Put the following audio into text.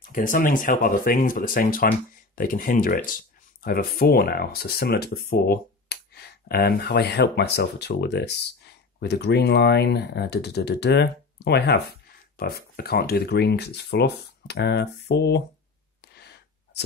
Again, some things help other things, but at the same time, they can hinder it. I have a 4 now, so similar to before. Have I helped myself at all with this? With a green line, da, da, da, da, da. Oh, I have, but I can't do the green because it's full off. 4. So